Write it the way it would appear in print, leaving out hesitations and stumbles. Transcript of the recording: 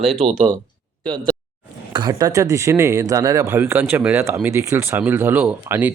चालायचं होतं ते अंतर. घाटाच्या दिशेने जाणाऱ्या भाविकांच्या मेळ्यात आम्ही देखील सामील झालो आणि.